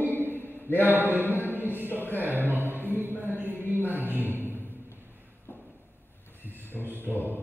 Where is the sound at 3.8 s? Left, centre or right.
Right.